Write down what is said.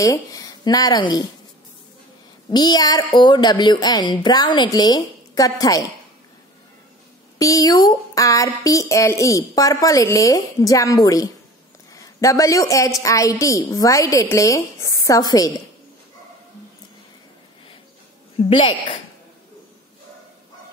નારંગી. BROWN brown એટલે કથ્થાઈ. PURPLE purple એટલે જાંબુડી. WHIT white એટલે સફેદ. બ્લેક.